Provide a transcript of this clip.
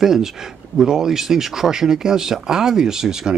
Spins with all these things crushing against it. Obviously it's going